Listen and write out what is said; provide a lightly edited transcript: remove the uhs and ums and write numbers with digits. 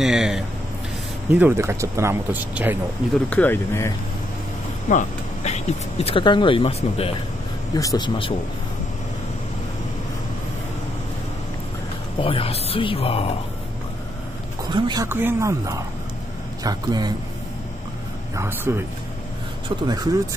ね、2ドルで買っちゃったな、もっとちっちゃいの。2ドルくらいでね。まあ、5日間ぐらいいますので、よしとしましょう。あ、安いわ。これも100円なんだ。100円。安い。ちょっとね、フルーツ。